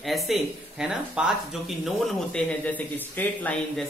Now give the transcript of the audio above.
ऐसे है ना पाथ जो कि नोन होते हैं, जैसे कि स्ट्रेट लाइन, जैसे।